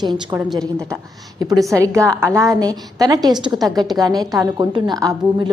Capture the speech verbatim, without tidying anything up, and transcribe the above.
చేయించుకోవడం జరిగిందట. ఇప్పుడు సరిగ్గా అలానే తన టేస్ట్కు తగ్గట్టుగానే తాను కొంటున్న ఆ భూమిలో.